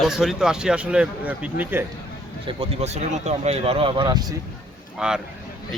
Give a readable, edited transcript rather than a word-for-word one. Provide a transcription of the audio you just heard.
বছরই তো আসি আসলে পিকনিকে, সে প্রতি বছরের মতো আমরা এবারও আবার আসছি। আর এই